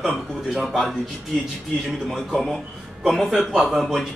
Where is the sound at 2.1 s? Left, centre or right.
Centre.